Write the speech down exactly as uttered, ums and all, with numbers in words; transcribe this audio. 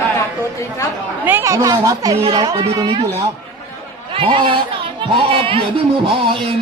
ตัวจริงครับ นี่ไง ไม่เป็นไรครับมีเราเรามีตรงนี้อยู่แล้วผอผอเขียนด้วยมือผอเอง.